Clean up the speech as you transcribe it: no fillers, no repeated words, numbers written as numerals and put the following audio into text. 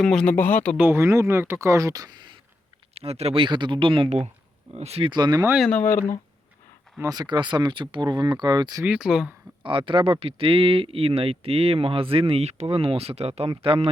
Можна багато, довго і нудно, як то кажуть. Але треба їхати додому, бо світла немає, напевно. У нас якраз саме в цю пору вимикають світло, а треба піти і знайти магазини, їх повиносити, а там темна.